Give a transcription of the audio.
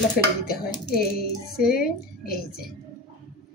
ফেলে দিতে হয়। এই যে এই যে।